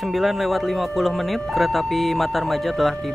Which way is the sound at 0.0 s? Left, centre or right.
Centre.